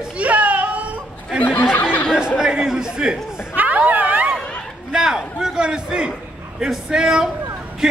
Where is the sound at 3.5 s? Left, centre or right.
Right.